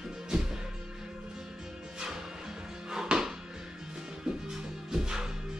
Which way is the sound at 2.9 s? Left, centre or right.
Centre.